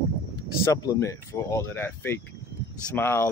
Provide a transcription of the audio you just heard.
Supplement for all of that fake smile.